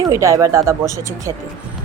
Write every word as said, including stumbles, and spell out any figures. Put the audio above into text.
ওই ড্রাইভার দাদা বসেছে খেতে।